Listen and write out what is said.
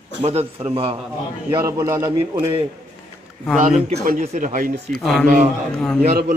मदद फरमा। या रब्बुल आलमीन, उन्हें ज़ालिम के पंजे से रिहाई नसीब फरमा। या रब्बुल।